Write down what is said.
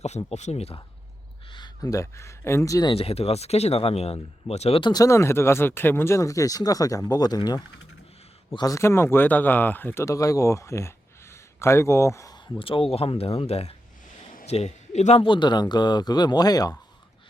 값은 뽑습니다. 근데 엔진에 이제 헤드 가스켓이 나가면 뭐 저 같은 저는 헤드 가스켓 문제는 그렇게 심각하게 안 보거든요. 뭐 가스켓만 구해다가 뜯어가고 갈고 뭐 쪼고 하면 되는데, 이제 일반 분들은 그걸 뭐 해요.